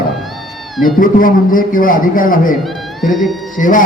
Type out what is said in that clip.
नेतृत्व म्हणजे केवळ अधिकार नव्हे, तर ती सेवा.